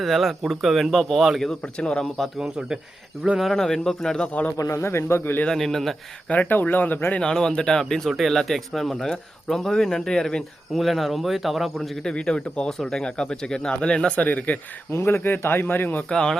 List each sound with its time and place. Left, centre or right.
0.0 s speech: centre
1.8 s speech: left
2.4 s speech: centre
3.5 s speech: centre
4.5 s a man's voice: left
5.5 s speech: centre
6.3 s speech: left
7.2 s speech: centre
10.8 s speech: centre
11.8 s speech: centre
14.2 s speech: left
14.8 s speech: left
16.0 s speech: centre